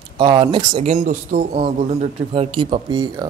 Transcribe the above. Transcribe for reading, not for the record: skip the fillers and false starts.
Next again दोस्तों golden retriever की puppy.